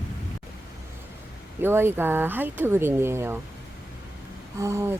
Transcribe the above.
이 아이가 화이트 그린이에요. 아,